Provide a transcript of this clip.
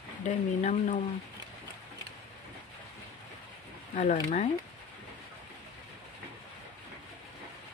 ได้มีน้ำนม อร่อยไหม?